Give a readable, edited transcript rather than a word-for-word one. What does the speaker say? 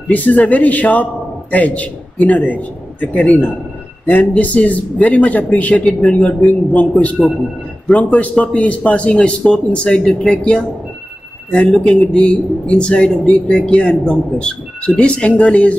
This is a very sharp edge, inner edge, the carina. And this is very much appreciated when you are doing bronchoscopy. Bronchoscopy is passing a scope inside the trachea and looking at the inside of the trachea and bronchus. So this angle is